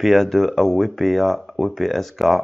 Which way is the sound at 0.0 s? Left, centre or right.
Centre.